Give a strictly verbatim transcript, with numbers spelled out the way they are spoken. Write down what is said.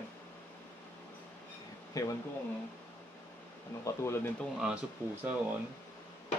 Ewan ko kung anong katulad nito, kung aso, pusa o ano.